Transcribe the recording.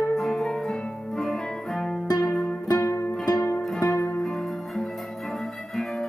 (no speech)